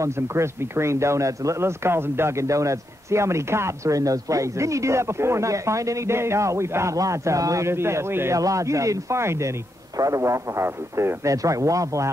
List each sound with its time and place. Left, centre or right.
0.0 s speech: right
8.4 s speech: right
11.2 s speech: right